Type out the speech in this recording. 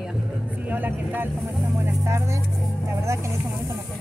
Sí, hola, ¿qué tal? ¿Cómo están? Buenas tardes. La verdad que en este momento nos